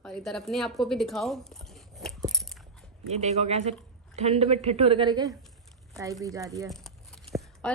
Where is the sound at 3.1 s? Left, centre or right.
Right.